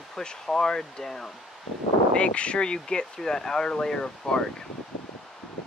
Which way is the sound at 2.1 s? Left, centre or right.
Left.